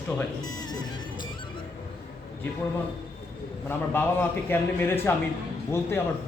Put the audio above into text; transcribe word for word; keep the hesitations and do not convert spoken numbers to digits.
হয় যে পরিমাণ, মানে আমার বাবা মাকে কেমনে মেরেছে আমি বলতে আমার।